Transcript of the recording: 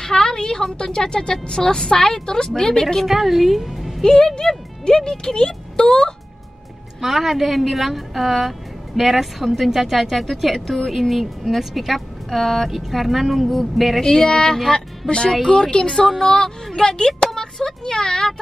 Hari Hometown Cha-Cha-Cha selesai, terus dia bikin kali. Iya, dia bikin itu. Malah ada yang bilang beres Hometown Cha-Cha-Cha itu cek tuh ini nge-speak up karena nunggu beres. Iya, bersyukur Kim Sunoo. Nggak gitu maksudnya.